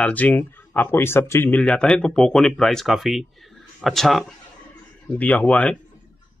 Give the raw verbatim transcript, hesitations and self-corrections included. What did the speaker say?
Charging, आपको ये सब चीज़ मिल जाता है। तो पोको ने प्राइस काफ़ी अच्छा दिया हुआ है।